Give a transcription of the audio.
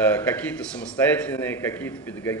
Какие-то самостоятельные, какие-то педагогические.